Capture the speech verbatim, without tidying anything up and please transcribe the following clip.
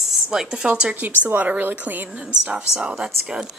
Like, the filter keeps the water really clean and stuff, so that's good.